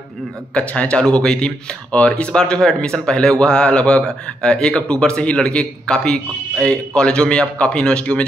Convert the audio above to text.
कक्षाएं चालू हो गई थी। और इस बार जो है एडमिशन पहले हुआ है, लगभग 1 अक्टूबर से ही लड़के काफ़ी कॉलेजों में या काफ़ी यूनिवर्सिटियों में।